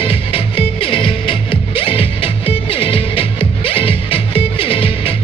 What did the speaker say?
(no speech)